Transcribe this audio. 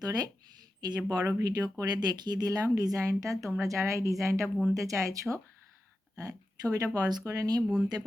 এই যে বড় ভিডিও করে দেখিয়ে দিলাম ডিজাইনটা। তোমরা যারা এই ডিজাইনটা বুনতে চাইছো, ছবিটা পজ করে নিয়ে বুনতে।